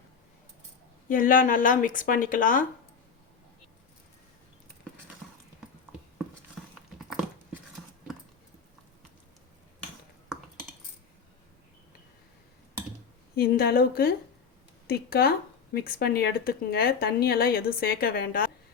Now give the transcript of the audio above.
எல்லாம் நல்லா மிக்ஸ் பண்ணிக்கலாம். இந்த அளவுக்கு திக்காக மிக்ஸ் பண்ணி எடுத்துக்கோங்க. தண்ணியெல்லாம் எதுவும் சேர்க்க வேண்டாம்.